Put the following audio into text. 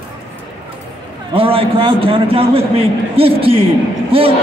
All right, crowd, count it down with me. 15, 14.